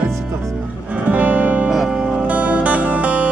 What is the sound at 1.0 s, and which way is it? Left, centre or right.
Music, right.